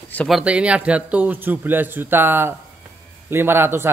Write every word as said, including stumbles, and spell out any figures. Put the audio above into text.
Seperti ini ada tujuh belas juta lima ratus.